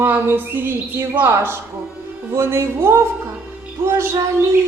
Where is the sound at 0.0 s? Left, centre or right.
Right.